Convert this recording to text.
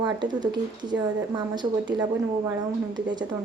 वाटत होतं की तिच्या मामासोबत तिला पण ओवाळावं म्हणून ते त्याच्या तोंडात.